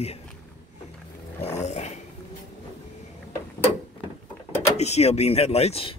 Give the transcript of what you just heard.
ACL beam headlights.